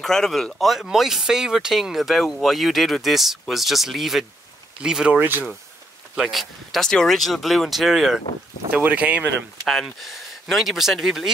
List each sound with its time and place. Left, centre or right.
0.0 s speech: centre
6.2 s speech: centre
8.7 s speech: centre
9.7 s speech: centre